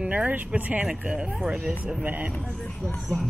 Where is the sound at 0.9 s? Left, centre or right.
Centre.